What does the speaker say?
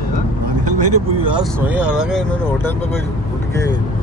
दानियाल भाई ने पूरी रात सोए और आ गए इन्होंने होटल में कोई उठ के।